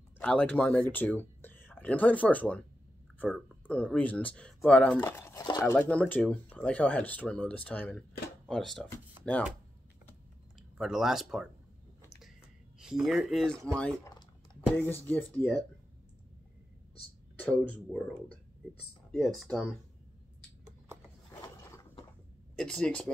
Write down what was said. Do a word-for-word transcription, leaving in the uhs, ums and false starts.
I liked Mario Maker two. I didn't play the first one for uh, reasons, but um, I like number two. I like how I had a story mode this time and all that stuff. Now, for the last part, here is my biggest gift yet. It's Toad's World. It's, yeah, it's, um, it's the expansion.